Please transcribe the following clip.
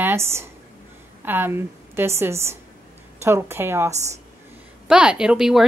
Mess. This is total chaos. But it'll be worth